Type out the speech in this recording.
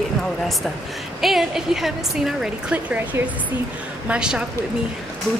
And all of that stuff. And if you haven't seen already, click right here to see my shop with me.